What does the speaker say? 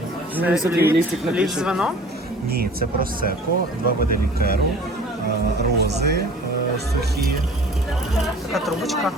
Ну, смотри, листик напишет. Лід з вином? Ні, це просеко, два види лікеру, рози сухі. Така трубочка.